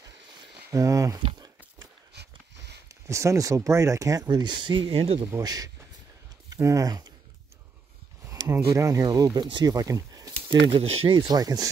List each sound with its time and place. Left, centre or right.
0.7 s speech: right
2.9 s speech: right
4.3 s speech: right
5.4 s speech: right
8.5 s speech: right
9.0 s speech: right
10.5 s speech: right